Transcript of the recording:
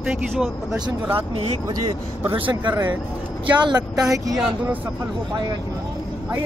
हैं कि जो प्रदर्शन जो रात में 1 बजे प्रदर्शन कर रहे हैं, क्या लगता है कि ये आंदोलन सफल हो पाएगा कि नहीं? आइए।